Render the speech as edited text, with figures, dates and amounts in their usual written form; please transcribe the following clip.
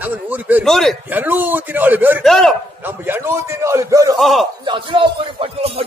நாங்க 100 பேர். 100. 204 பேர். நம்ம 204 பேர். இந்த அஸ்தினாபுரி பட்டணம்.